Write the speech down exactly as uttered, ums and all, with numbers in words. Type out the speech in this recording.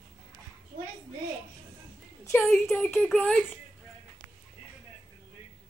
What is this? Sorry, Doctor Grant.